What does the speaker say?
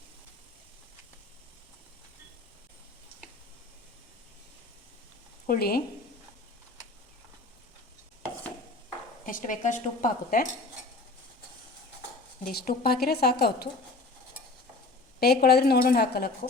ಹುಳಿ ಎಷ್ಟು ಬೇಕಷ್ಟು ಉಪ್ಪು ಹಾಕುತ್ತೆ. ಇಷ್ಟು ಉಪ್ಪು ಹಾಕಿದ್ರೆ ಸಾಕಾಯ್ತು. ಬೇಕೊಳಾದ್ರೆ ನೋಡೋಣ ಹಾಕಲಕ್ಕು.